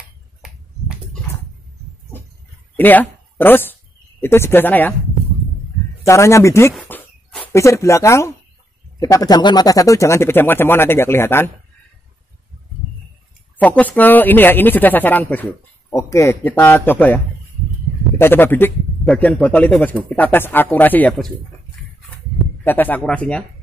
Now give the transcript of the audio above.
Ini ya. Terus itu sebelah sana ya. Caranya bidik, visir belakang, kita pejamkan mata satu, jangan dipejamkan semua nanti nggak kelihatan. Fokus ke ini ya, ini sudah sasaran bosku. Oke, kita coba ya. Kita coba bidik bagian botol itu bosku. Kita tes akurasi ya bosku. Kita tes akurasinya.